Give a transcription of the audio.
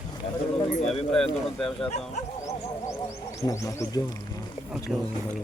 ఎంత ఉంటుంది? మీ అభిప్రాయం ఎంత ఉంటుంది తేమ శాతం? నాకు ఉద్యోగం.